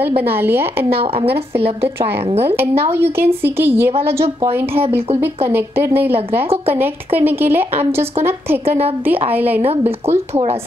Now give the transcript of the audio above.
बना लिया है and now I am gonna fill up the triangle and now you can see कि ये वाला जो पॉइंट है बिल्कुल भी कनेक्टेड नहीं लग रहा है। इसको कनेक्ट करने के लिए I am just gonna thicken up the eyeliner बिल्कुल थोड़ा सा।